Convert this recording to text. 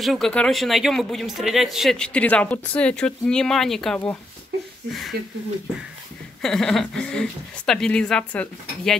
Жилка, короче, найдем и будем стрелять. Сейчас 4 залпа. Что-то нема никого. Стабилизация. Я.